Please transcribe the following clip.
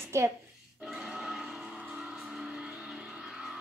Skip.